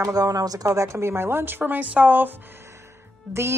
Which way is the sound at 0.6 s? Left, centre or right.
Right.